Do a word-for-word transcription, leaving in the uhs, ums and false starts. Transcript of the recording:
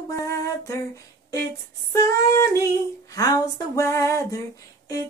Weather? It's sunny. How's the weather? It's